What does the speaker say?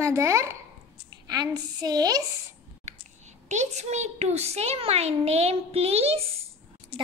Mother and says, "Teach me to say my name, please."